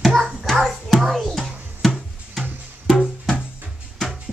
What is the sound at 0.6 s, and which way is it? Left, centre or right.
Music, centre.